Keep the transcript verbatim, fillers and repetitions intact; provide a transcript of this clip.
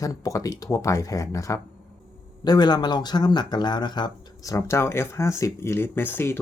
ปกติทั่วไปแทนนะครับ ได้เวลามาลองชั่งน้ำหนักกันแล้วนะครับสำหรับเจ้า เอฟ ห้าสิบ Elite Messi.